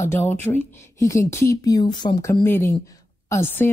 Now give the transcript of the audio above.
adultery. He can keep you from committing a sin.